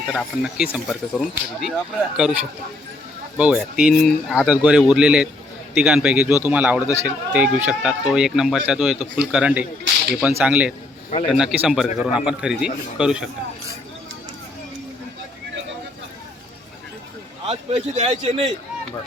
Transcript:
तर आपण नक्की संपर्क करून खरेदी करू शकतो. बघूया, तीन आदत गोरे उरलेले आहेत. तिघांपैकी जो तुम्हाला आवडत असेल ते घेऊ शकता. तो एक नंबरचा जो आहे तो फुल करंट आहे, हे पण चांगले आहेत. तर नक्की संपर्क करून आपण खरेदी करू शकता. आज पैसे द्यायचे नाही. बरं.